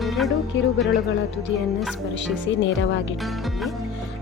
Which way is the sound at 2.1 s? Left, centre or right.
Left.